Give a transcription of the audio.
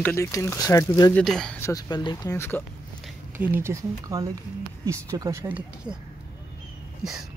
देखते हैं, इनको साइड पे भी रख देते हैं। सबसे पहले देखते हैं इसका कि नीचे से कहाँ लगी, इस जगह शायद लगती है, इस।